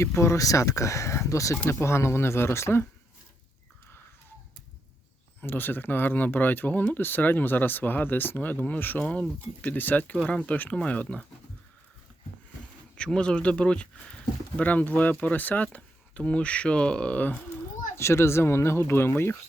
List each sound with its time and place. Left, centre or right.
0.0 s speech: left
5.4 s speech: left
13.0 s speech: centre
17.9 s speech: left